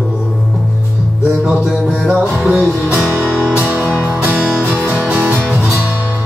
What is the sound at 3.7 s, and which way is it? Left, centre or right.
Music, right.